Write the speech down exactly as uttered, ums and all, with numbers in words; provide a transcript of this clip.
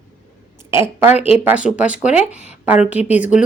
এক পাশ এ পাশ ওপাশ করে পাউরুটির পিসগুলো।